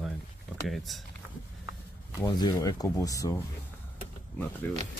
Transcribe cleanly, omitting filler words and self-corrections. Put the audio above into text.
Okay, it's 10 EcoBoost, so not really.